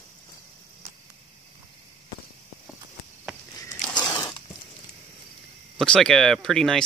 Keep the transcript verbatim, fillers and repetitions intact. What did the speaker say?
Looks like a pretty nice